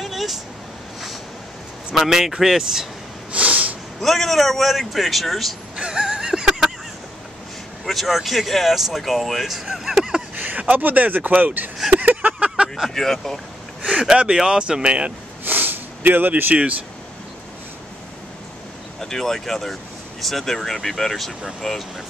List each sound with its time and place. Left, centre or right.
0.0 s vehicle: centre
2.0 s speech: centre
3.3 s snort: right
4.0 s speech: centre
5.8 s a sound: centre
7.8 s speech: centre
10.3 s speech: right
12.0 s a sound: right
12.6 s speech: centre
14.0 s speech: centre
15.4 s snort: right
18.9 s speech: centre